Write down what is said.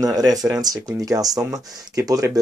Reference e quindi custom che potrebbero.